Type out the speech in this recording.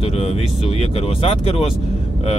Tur visu iekaros, atkaros.